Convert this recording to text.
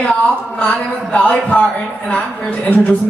Y'all, my name is Dolly Parton, and I'm here to introduce.